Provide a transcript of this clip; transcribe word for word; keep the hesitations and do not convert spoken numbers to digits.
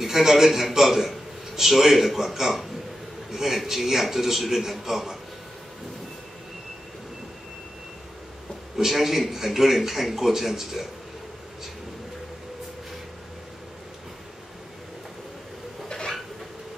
你看到论坛报的所有的广告，你会很惊讶，这都是论坛报吗？我相信很多人看过这样子的。